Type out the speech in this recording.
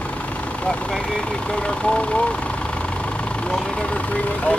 Back about 8, you've got our port wall. You're on another 3 1.